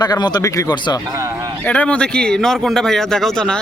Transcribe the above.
টাকার মতো বিক্রি করছো। এটার মধ্যে কি নর কোনটা ভাইয়া দেখাও তো না।